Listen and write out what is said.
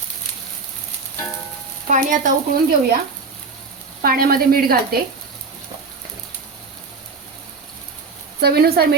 पाणी आता उकळून घेऊया. पाण्यामध्ये मीठ घालते, चवीनुसार मीठ.